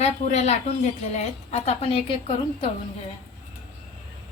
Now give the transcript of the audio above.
पुऱ्या लाटून घेतलेल्या आहेत. आता आपण एक एक करून तळून घेऊया.